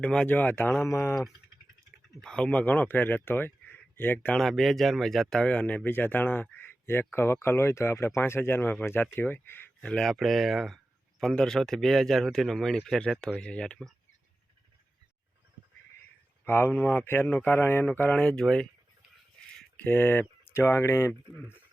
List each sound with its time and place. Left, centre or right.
0.0 s speech: centre
0.3 s speech: left
2.2 s speech: centre; by 4.3 s left
4.4 s speech: centre
5.4 s speech: centre
5.9 s speech: left
9.8 s speech: centre
10.2 s speech: centre
11.2 s speech: centre
16.5 s speech: left
18.2 s speech: centre
19.7 s speech: left